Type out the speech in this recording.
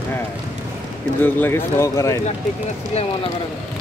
হ্যাঁ, কিন্তু ওগুলাকে শো করায় না। মনে করে।